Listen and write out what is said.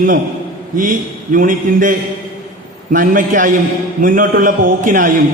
ഈ യൂണിറ്റിന്റെ നന്മയ്ക്കായും മുന്നോട്ടുള്ള പോക്കിനായും.